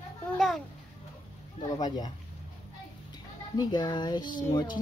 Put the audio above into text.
Dan. Untuk apa aja? Ini guys, mochi.